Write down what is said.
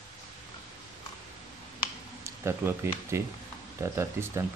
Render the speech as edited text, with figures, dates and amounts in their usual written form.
Ada 2 BD, data disk dan.